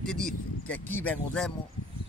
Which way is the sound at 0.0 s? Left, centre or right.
Centre.